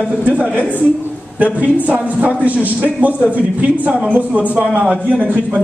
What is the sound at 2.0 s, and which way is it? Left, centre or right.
A man's voice, right.